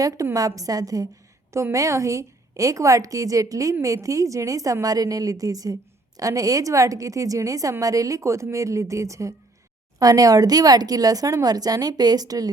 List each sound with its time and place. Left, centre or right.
0.3 s a woman's voice: right
1.7 s a woman's voice: right
10.0 s a woman's voice: right